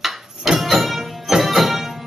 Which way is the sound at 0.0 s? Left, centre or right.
Centre.